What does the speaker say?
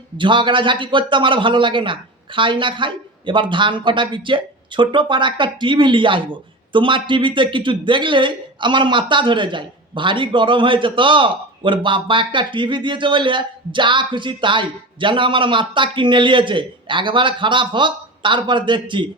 ঝগড়াঝাটি করতে আমার ভালো লাগে না। খাই না খাই, এবার ধান কটা পিছে ছোট পাড়া একটা টিভি নিয়ে আসবো। তোমার টিভিতে কিছু দেখলেই আমার মাথা ধরে যায়। ভারী গরম হয়েছে তো, ওর বাবা একটা টিভি দিয়েছে বলে যা খুশি তাই, যেন আমার মাথা কিনে নিয়েছে। একবার খারাপ হোক, তারপর দেখছি।